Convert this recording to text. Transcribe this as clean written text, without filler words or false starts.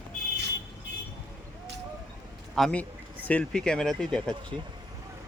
আমি সেলফি ক্যামেরাতেই দেখাচ্ছি।